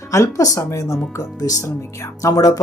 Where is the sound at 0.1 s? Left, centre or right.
Left.